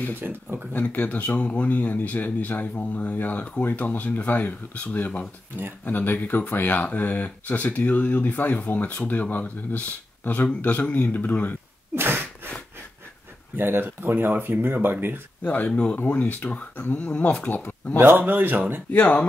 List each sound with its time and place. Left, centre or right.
0.2 s speech: right
0.7 s speech: left
11.9 s a sound: right
13.6 s speech: right
15.4 s speech: left
17.9 s speech: right
18.9 s speech: left